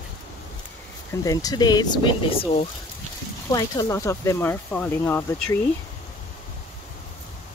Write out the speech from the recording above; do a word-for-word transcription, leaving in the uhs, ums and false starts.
And then today it's windy, so quite a lot of them are falling off the tree.